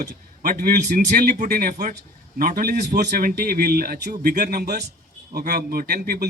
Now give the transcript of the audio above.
But we will sincerely put in efforts. Not only this 470, will achieve bigger numbers. ఒక 10 people.